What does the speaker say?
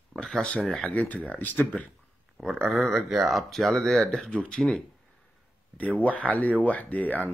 Markaasaan yidhi, xageen tagaa? Isdaber war araragga abtiyaalada ayaa dhex joogtiine, dee waxaa leeya wax dee aan.